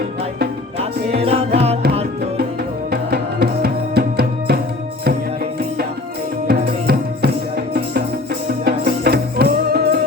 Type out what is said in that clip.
ভাই, রাতের আধার আর তো রইল না। হিয়া রে হিয়া, হিয়া রে হিয়া, হিয়া রে হিয়া, হিয়া হিয়া। ও।